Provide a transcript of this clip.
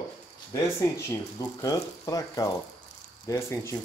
10 centímetros do canto para cá, ó. 10 centímetros.